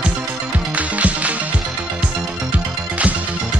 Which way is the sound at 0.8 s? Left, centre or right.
Right.